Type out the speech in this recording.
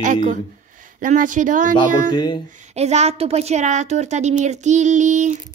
Ecco, la Macedonia. Bubble tea. Esatto, poi c'era la torta di mirtilli.